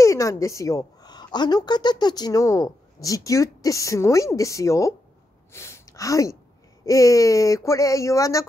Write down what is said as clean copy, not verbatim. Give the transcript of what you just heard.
なんですよ。あの方たちの時給ってすごいんですよ。はい。これ言わなく